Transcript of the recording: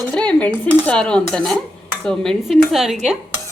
ಅಂದರೆ ಮೆಣಸಿನ ಸಾರು ಅಂತಲೇ. ಸೊ ಮೆಣಸಿನ ಸಾರಿಗೆ.